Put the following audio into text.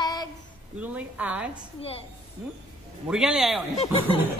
Eggs. You don't like eggs? Yes. मुर्गियां ले आए हो।